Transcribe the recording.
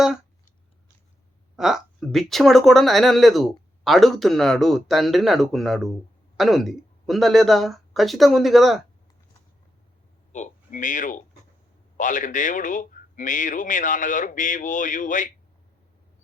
బిచ్చం అడుక్కోవడం ఆయన అనలేదు, అడుగుతున్నాడు, తండ్రిని అడుగుకున్నాడు అని ఉంది. ఉందా లేదా? ఖచ్చితంగా ఉంది కదా. మీరు వాళ్ళకి దేవుడు, మీరు మీ నాన్నగారు BOUY.